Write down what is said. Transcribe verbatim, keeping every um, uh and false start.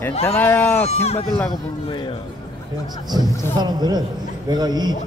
괜찮아요. 킹 받으려고 보는 거예요. 그냥 진짜 저 사람들은 내가 이.